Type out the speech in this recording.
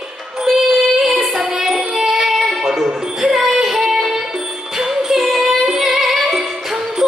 มีเสน่ห์ ขอดูหน่อย ใครเห็นทั้งแก่ ทั้ง